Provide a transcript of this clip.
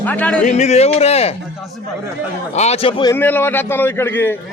మీది ఏ ఊరే? చెప్పు, ఎన్ని ఏళ్ళ వాటి వస్తాను ఇక్కడికి?